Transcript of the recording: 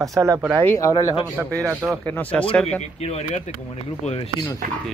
Pasala por ahí. Ahora les vamos a pedir a todos que no se acerquen. Quiero agregarte, como en el grupo de vecinos,